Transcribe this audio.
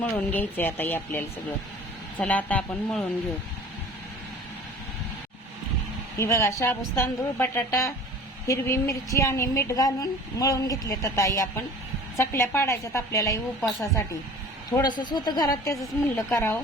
मळून घ्यायचंय आता हे आपल्याला सगळं. चला आता आपण मळून घेऊ. ही बघा, शाबूस तांदूळ, बटाटा, हिरवी मिरची आणि मीठ घालून मळून घेतले. तर ताई आपण चकल्या पाडायच्यात आपल्याला उपवासासाठी. थोडंसंच होतं घरात, त्याचंच म्हणलं करावं.